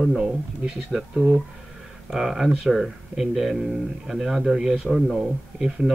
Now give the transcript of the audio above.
No. This is the two answer, and then another yes or no. If no,